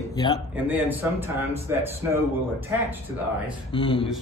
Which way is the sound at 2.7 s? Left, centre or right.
Centre.